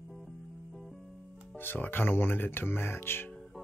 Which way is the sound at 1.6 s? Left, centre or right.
Left.